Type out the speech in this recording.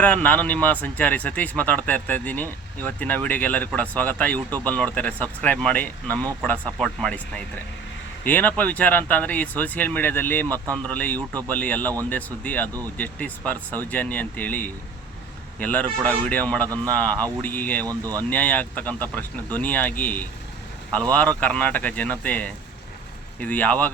ನಾನು ನಿಮ್ಮ ಸಂಚಾರಿ ಸತೀಶ್ ಮಾತಾಡ್ತಾ ಇರ್ತಾ ಇದ್ದೀನಿ. ಇವತ್ತಿನ ವಿಡಿಯೋಗೆ ಎಲ್ಲರಿಗೂ ಕೂಡ ಸ್ವಾಗತ. ಯೂಟ್ಯೂಬಲ್ಲಿ ನೋಡ್ತಾರೆ, ಸಬ್ಸ್ಕ್ರೈಬ್ ಮಾಡಿ, ನಮಗೂ ಕೂಡ ಸಪೋರ್ಟ್ ಮಾಡಿ ಸ್ನೇಹಿತರೆ. ಏನಪ್ಪ ವಿಚಾರ ಅಂತ ಅಂದರೆ, ಈ ಸೋಷಿಯಲ್ ಮೀಡಿಯಾದಲ್ಲಿ ಮತ್ತೊಂದರಲ್ಲಿ ಯೂಟ್ಯೂಬಲ್ಲಿ ಎಲ್ಲ ಒಂದೇ ಸುದ್ದಿ, ಅದು ಜಸ್ಟಿಸ್ ಫಾರ್ ಸೌಜನ್ಯ ಅಂತೇಳಿ ಎಲ್ಲರೂ ಕೂಡ ವಿಡಿಯೋ ಮಾಡೋದನ್ನು, ಆ ಹುಡುಗಿಗೆ ಒಂದು ಅನ್ಯಾಯ ಆಗ್ತಕ್ಕಂಥ ಪ್ರಶ್ನೆ ಧ್ವನಿಯಾಗಿ ಹಲವಾರು ಕರ್ನಾಟಕ ಜನತೆ ಇದು ಯಾವಾಗ.